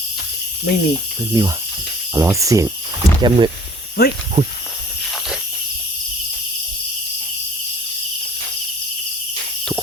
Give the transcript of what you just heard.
ไม่มี ไม่มีว่ะเอาล้อเสียงแค่มือ เฮ้ย ทุก